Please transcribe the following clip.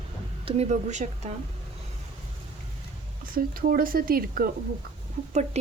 तुम्ही बघू शकता, असं थोडंसं तिरकं हुकपट्टी.